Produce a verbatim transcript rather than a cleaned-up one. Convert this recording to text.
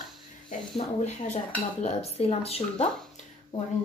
عندنا أول حاجة عندنا بصيله مشلضه، وعندنا.